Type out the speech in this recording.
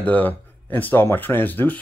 To install my transducer.